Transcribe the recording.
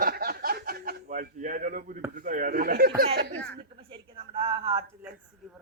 വലിക്കാനുള്ള ബുദ്ധിമുട്ട് തയ്യാറല്ല. ഇത്തിരി നേരം പിടിച്ച് നിൽക്കുമ്പോ ശരിക്കും നമ്മുടെ heart, lungs, liver.